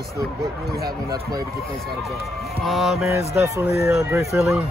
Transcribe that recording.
What really happened on that play to get things kind of going? Man, it's definitely a great feeling.